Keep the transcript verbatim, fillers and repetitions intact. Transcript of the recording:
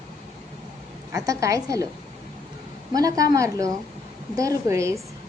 आता काय झालं? मला का मारलं? दरवेळेस.